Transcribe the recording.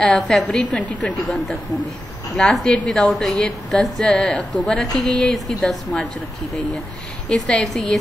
फरवरी 2021 तक होंगे। Last date without ये 10 अक्टूबर रखी गई है, इसकी 10 मार्च रखी गई है। इस टाइप से ये।